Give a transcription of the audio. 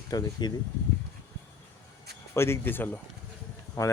দেখিয়ে দিই, ওই দিক দিয়ে চলো। আমাদের।